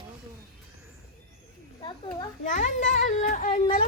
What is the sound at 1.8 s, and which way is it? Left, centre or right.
Children playing, centre.